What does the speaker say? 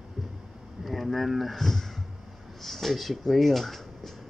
And then basically